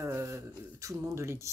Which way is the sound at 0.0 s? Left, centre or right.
Right.